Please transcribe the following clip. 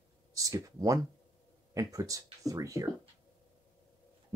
Skip 1 and put 3 here.